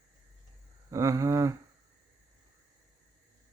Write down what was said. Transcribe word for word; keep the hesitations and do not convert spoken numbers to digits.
Ага.